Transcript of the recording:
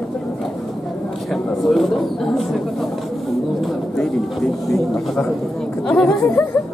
そういうこと。そういうこと。デリデリ。